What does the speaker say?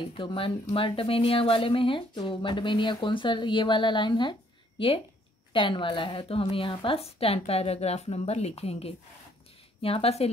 तो मडमेनिया वाले में है, तो मडमेनिया कौन सा, ये वाला लाइन है, ये 10 वाला है, तो हम यहाँ पास 10 पैराग्राफ नंबर लिखेंगे। यहाँ पास ये।